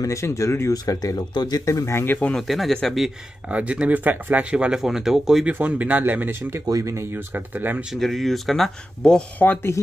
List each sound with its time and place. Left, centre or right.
0.0 s speech: left
0.8 s speech: left
1.9 s speech: left
2.3 s speech: centre
3.4 s speech: right
4.7 s speech: centre
5.5 s speech: right
6.6 s speech: right
7.2 s speech: right
7.9 s speech: centre
9.4 s speech: left